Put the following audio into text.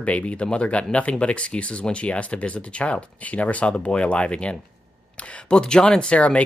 Baby. The mother got nothing but excuses when she asked to visit the child. She never saw the boy alive again. Both John and Sarah make